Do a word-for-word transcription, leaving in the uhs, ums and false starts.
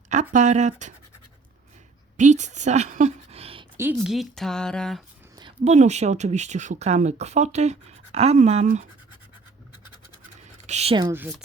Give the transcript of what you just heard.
Aparat, pizza i gitara. W bonusie oczywiście szukamy kwoty, a mam księżyc.